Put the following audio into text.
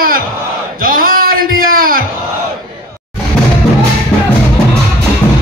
Johar NTR.